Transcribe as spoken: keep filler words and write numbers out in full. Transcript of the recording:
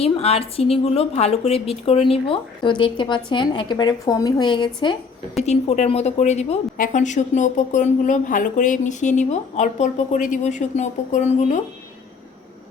ডিম আর চিনিগুলো ভালো করে বিট করে নিব। তো দেখতে পাচ্ছেন একেবারে ফোমি হয়ে গেছে। দুই তিন ফোঁটার মতো করে দিব। এখন শুকনো উপকরণগুলো ভালো করে মিশিয়ে নিব। অল্প অল্প করে দিব শুকনো উপকরণগুলো।